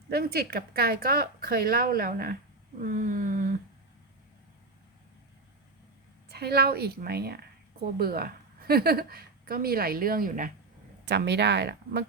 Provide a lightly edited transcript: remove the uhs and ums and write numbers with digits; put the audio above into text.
เรื่องจิตกับกายก็เคยเล่าแล้วนะ ใช้เล่าอีกไหมอ่ะ กลัวเบื่อ ก็มีหลายเรื่องอยู่นะ จำไม่ได้ละเมื่อ